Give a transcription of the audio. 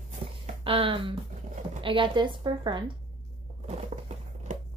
I got this for a friend.